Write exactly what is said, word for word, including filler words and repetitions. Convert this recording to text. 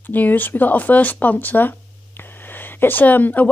News. We got our first sponsor. It's um a